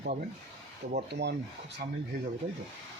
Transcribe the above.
পাবেন। তো বর্তমান খুব সামনেই ভেজ হবে, তাই তো?